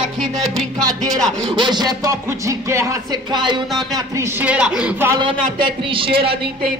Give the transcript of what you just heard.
Aqui não é brincadeira, hoje é palco de guerra, cê caiu na minha trincheira. Falando até trincheira, não entendeu.